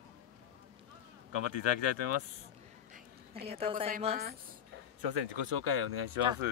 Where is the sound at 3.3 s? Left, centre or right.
Centre.